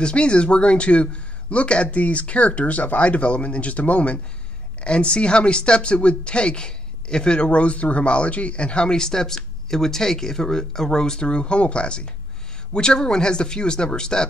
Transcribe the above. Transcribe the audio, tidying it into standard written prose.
This means is we're going to look at these characters of eye development in just a moment and see how many steps it would take if it arose through homology and how many steps it would take if it arose through homoplasy. Whichever one has the fewest number of steps.